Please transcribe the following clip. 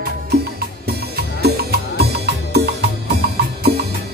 (no speech)